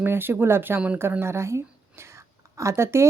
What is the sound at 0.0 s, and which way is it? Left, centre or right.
Speech, right.